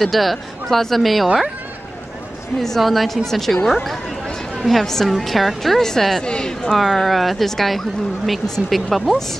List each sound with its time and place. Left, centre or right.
0.0 s a woman's voice: centre
2.6 s a woman's voice: centre
6.2 s speech: centre
6.7 s a woman's voice: centre